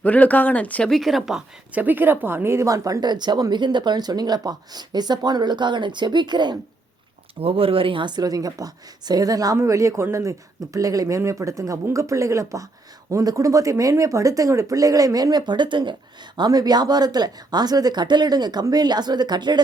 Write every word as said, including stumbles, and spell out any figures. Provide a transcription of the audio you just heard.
இவர்களுக்காக நான் செபிக்கிறப்பா, செபிக்கிறப்பா. நீதிமான் பண்ணுற செபம் மிகுந்த பலன் சொன்னீங்களப்பா. ஏசப்பானவர்களுக்காக நான் செபிக்கிறேன். ஒவ்வொருவரையும் ஆசீர்வதிங்கப்பா. செய்தெல்லாமே வெளியே கொண்டு வந்து இந்த பிள்ளைகளை மேன்மைப்படுத்துங்க. உங்கள் பிள்ளைகளப்பா, உங்கள் குடும்பத்தை மேன்மைப்படுத்துங்க. உங்களுடைய பிள்ளைகளை மேன்மைப்படுத்துங்க. ஆமை, வியாபாரத்தில் ஆசீர்வாதத்தை கட்டளையிடுங்க. கம்பெனியில் ஆசீர்வாதத்தை கட்டளையிடுங்க.